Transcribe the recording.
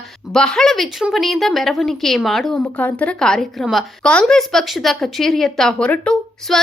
ಬಹಳ ವಿಜೃಂಭಣೆಯಿಂದ ಮೆರವಣಿಗೆ ಮಾಡುವ ಮುಖಾಂತರ ಕಾರ್ಯಕ್ರಮ ಕಾಂಗ್ರೆಸ್ ಪಕ್ಷದ ಕಚೇರಿಯತ್ತ ಹೊರಟು.